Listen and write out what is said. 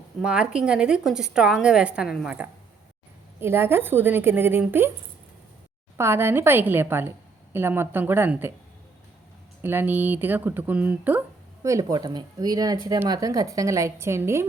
Marking అనేది కొంచెం స్ట్రాంగ్గా వేస్తానన్నమాట. ఇలాగ సూదిని కిందకి దింపి పాదాన్ని పైకి లేపాలి. ఇలా మొత్తం కూడా అంతే. ఇలా నీట్గా కుట్టుకుంటూ వెళ్ళిపోవటమే. వీడియో నచ్చితే మాత్రం ఖచ్చితంగా లైక్ చేయండి.